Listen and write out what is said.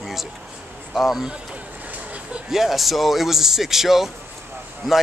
Music. Yeah, so it was a sick show. Nice.